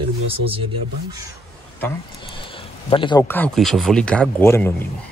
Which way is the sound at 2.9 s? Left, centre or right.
Centre.